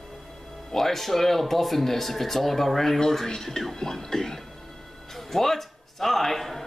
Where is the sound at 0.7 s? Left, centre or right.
Centre.